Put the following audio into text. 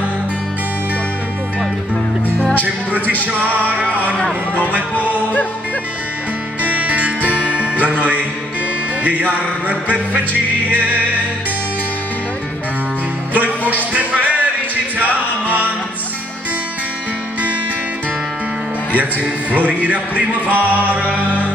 Ce îmbrățișarea nu mai pot. La noi e iarnă pe fecie, doi foști nefericiți amanți, ia-ți înflorirea primăvară.